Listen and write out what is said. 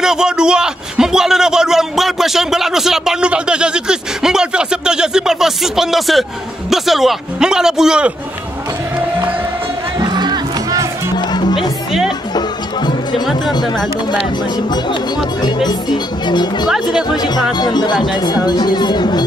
Nan vodou a, m prale nan vodou a, m pral preche, m pral anonse la bòn nouvèl de Jezi Kris, m pral fè aksepte Jezi, m pral fè sispann danse, danse lwa. M prale pou yo. Mesye, lè m antre anndan m al don bagay manje, m grangou anpil wi mesye. Kwa di levanjil pa antre anndan bagay sa yo Jezi.